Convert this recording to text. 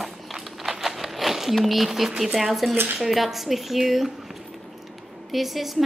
You need 50,000 lip products with you. This is